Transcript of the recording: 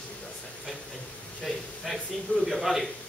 ください。はい。Okay. Next, improve your value.